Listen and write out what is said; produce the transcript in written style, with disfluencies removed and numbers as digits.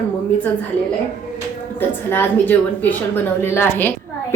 मम्मीचं झालेलं आहे. तर चला, आज मी जेवण स्पेशल बनवलेलं आहे.